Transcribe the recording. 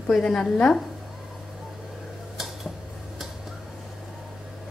இப்போ இதை நல்லா